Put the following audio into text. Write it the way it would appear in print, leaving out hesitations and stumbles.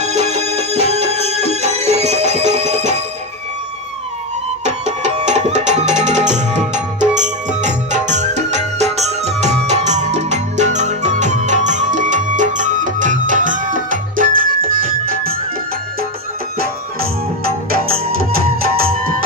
(no speech)